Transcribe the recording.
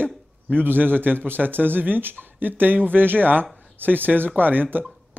1280 por 720, e tem o VGA 640 por